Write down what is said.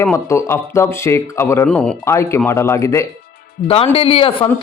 ಮತ್ತು ಅಫ್ತಾಬ್ ಶೇಖ್ ಅವರನ್ನು ಆಯ್ಕೆ ಮಾಡಲಾಗಿದೆ. ದಾಂಡೇಲಿಯ ಸಂತ